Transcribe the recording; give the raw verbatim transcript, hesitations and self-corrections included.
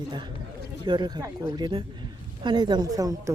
이거를 갖고 우리는 환해장성 또.